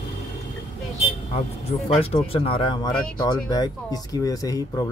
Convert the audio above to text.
अब जो first option आ रहा है हमारा टॉल बैक, इसकी वजह से ही प्रॉब्लम।